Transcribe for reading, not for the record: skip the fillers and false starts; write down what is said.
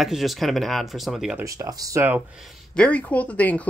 That is just kind of an ad for some of the other stuff. So very cool that they include.